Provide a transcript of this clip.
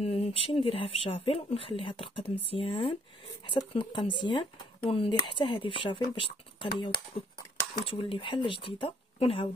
نمشي نديرها في جافيل ونخليها ترقد مزيان حتى تنقى مزيان، وندير حتى هذه في جافيل باش تنقى ليا وتولي بحال جديدة ونعاود.